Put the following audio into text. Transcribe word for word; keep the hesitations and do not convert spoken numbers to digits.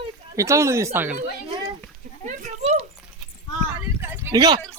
ఇట్లా ఉంది, తీస్తాగండి. ఇగో.